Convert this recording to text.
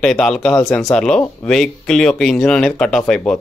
అయితే alcohol సెన్సార్లో vehicle యొక్క engine అనేది కట్ ఆఫ్ అయిపోతుంది.